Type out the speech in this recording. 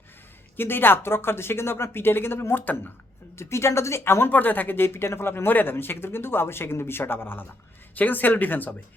কিন্তু এটা আত্মরক্ষার সে কিন্তু আপনার পিটাইলে কিন্তু আপনি মরতেন না। যে পিটানটা যদি এমন পর্যায়ে থাকে যে পিটানের ফলে আপনি মরে যাবেন, সেক্ষেত্রে কিন্তু আবার সে কিন্তু বিষয়টা আবার আলাদা, সেক্ষেত্রে সেলফ ডিফেন্স হবে।